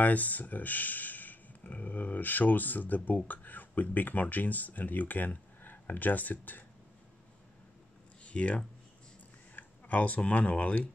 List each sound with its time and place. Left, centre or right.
0.0 s speech: left
8.2 s a sound: left
9.6 s speech: left